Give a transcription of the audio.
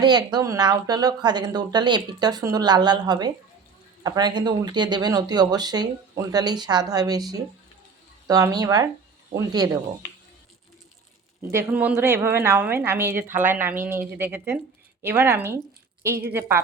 একদম না উল্টালেও খাওয়া যায়, কিন্তু উল্টালে এপিঠটাও সুন্দর লাল লাল হবে। আপনারা কিন্তু উল্টিয়ে দেবেন অতি অবশ্যই, উল্টালেই স্বাদ হয় বেশি। তো আমি এবার উল্টিয়ে দেবো। দেখুন বন্ধুরা, এভাবে নামাবেন। আমি এই যে থালায় নামিয়ে নিয়েছি, দেখেছেন। এবার আমি এই যে।